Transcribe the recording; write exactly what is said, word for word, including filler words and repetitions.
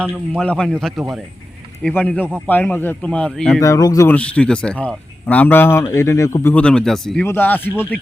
ময়লা পানিও থাকতে পারে, এই পানি তো পায়ের মাঝে তোমার ইয়ে- একটা রোগ জীবাণু সৃষ্টি হইতেছে। হ্যাঁ। মানে আমরা এখন এটা নিয়ে খুব বিপদের মধ্যে আছি। বিপদে আছি বলতে।